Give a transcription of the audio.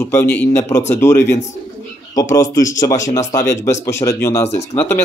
Zupełnie inne procedury, więc po prostu już trzeba się nastawiać bezpośrednio na zysk. Natomiast